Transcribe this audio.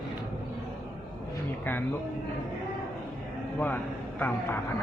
มีการ วาดตามฝาผนัง